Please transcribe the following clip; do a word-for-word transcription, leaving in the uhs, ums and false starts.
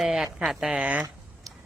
ดดค่ะแต่